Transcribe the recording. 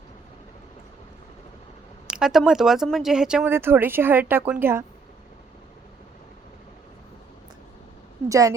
आता महत्त्वाचं म्हणजे ह्याच्यामध्ये थोडीशी हळद टाकून घ्या, ज्याने.